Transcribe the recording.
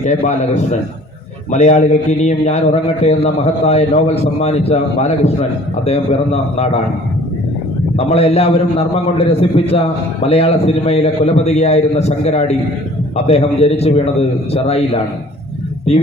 K Balakrishnan. മലയാളികൾക്ക് ഇനിയും ഞാൻ ഉറങ്ങട്ടെ എന്ന മഹത്തായ നോവൽ സമ്മാനിച്ച ബാലകൃഷ്ണൻ അദ്ദേഹം പിറന്ന നാടാണ്. നമ്മളെല്ലാവരും നർമ്മം കൊണ്ട് രസിപ്പിച്ച മലയാള സിനിമയിലെ കുലപതിയായിരുന്ന ശങ്കരാടി അദ്ദേഹം ജനിച്ചു വീണത് ചെറായിലാണ്. ടി.